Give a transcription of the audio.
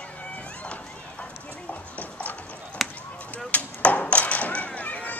I'm giving it to you.